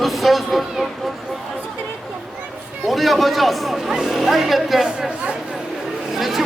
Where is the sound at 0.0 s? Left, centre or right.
Centre.